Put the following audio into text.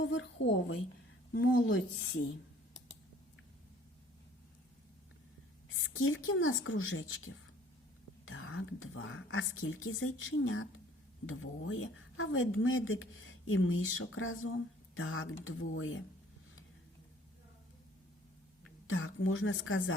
Поверховий. Молодці. Скільки в нас кружечків? Так, два. А скільки зайченят? Двоє. А ведмедик і мишок разом? Так, двоє. Так, можна сказати.